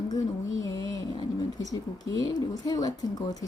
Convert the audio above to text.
당근 오이에 아니면 돼지고기 그리고 새우 같은 거.